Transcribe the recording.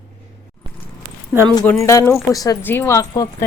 ನಮ್ಮ ಗುಂಡನು ಪುಸಜ್ಜಿ ವಾಕ್ ಹೋಗ್ತಾ.